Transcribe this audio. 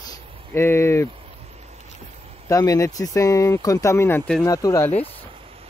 También existen contaminantes naturales.